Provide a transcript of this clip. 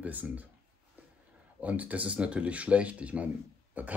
Wissend. Und das ist natürlich schlecht. Ich meine,